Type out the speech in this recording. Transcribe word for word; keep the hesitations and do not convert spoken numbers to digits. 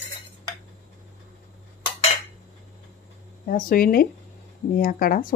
या सुईने मी या कडा.